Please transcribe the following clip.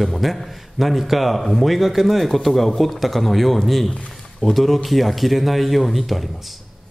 でもね、何か思いがけないことが起こったかのように驚き呆れないようにとあります。